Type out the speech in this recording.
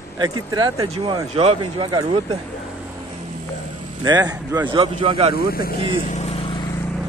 É que trata de uma jovem, de uma garota, né? De uma jovem, de uma garota que